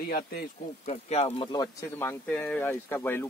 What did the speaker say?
आते हैं इसको क्या मतलब अच्छे से मांगते हैं या इसका वैल्यू?